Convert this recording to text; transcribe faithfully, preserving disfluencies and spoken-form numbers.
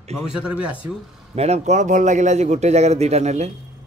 ଭବିଷ୍ୟତରେ ବି ଆସିବୁ। ମ୍ୟାଡ଼ାମ୍, କ'ଣ ଭଲ ଲାଗିଲା ଯେ ଗୋଟେ ଜାଗାରେ ଦୁଇଟା ନେଲେ?